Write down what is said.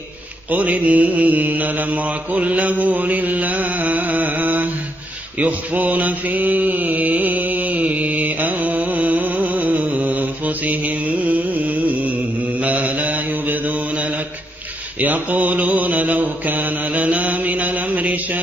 قل إن الأمر كله لله يخفون في أنفسهم ما لا يبدون لك يقولون لو كان لنا من الأمر شيء.